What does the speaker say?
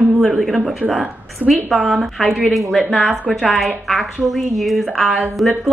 I'm literally gonna butcher that. Sweet Balm Hydrating Lip Mask, which I actually use as lip